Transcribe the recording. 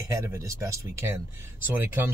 Ahead of it as best we can. So when it comes